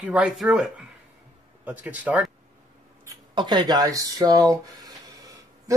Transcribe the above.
You right through it. Let's get started. Okay guys, so